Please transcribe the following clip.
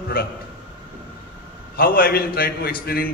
Product. How I will try to explain in.